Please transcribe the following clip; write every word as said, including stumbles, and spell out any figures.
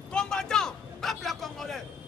Combattant, peuple congolais.